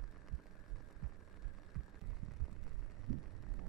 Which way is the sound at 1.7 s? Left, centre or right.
Right.